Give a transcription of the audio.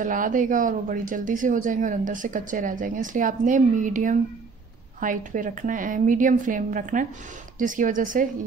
जला देगा और वो बड़ी जल्दी से हो जाएंगे और अंदर से कच्चे रह जाएंगे। इसलिए आपने मीडियम हाइट पे रखना है, मीडियम फ्लेम रखना है, जिसकी वजह से।